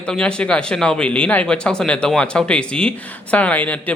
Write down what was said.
38က8နောက်ပိတ်4နိုင်ခွဲ63က6ထိပ်စီဆိုင်လိုင်းနဲ့1